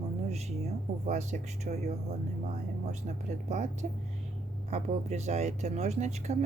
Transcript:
Ножі. У вас, якщо його немає, можна придбати або обрізаєте ножничками.